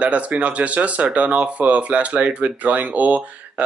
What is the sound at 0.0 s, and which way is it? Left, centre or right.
Speech, right.